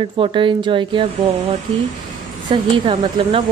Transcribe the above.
Water enjoy किया, बहुत ही सही था, मतलब ना।